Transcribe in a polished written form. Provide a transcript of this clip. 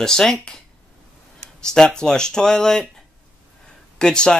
The sink, step flush toilet, good size.